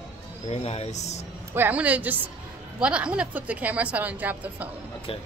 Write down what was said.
Very nice. Wait, I'm going to just, why don't, I'm going to flip the camera so I don't drop the phone. Okay.